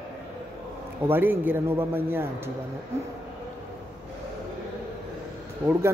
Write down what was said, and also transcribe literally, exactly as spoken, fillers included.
Obalengera n'obamanya nti bano mm, oluganda.